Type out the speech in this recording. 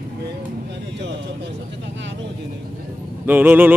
Lho lho lho.